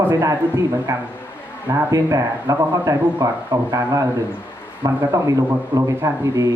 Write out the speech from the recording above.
ก็เสียดายพื้นที่เหมือนกัน นะฮะเพียงแต่เราก็เข้าใจผู้ประกอบการว่าหนึ่งมันก็ต้องมี location ที่ดี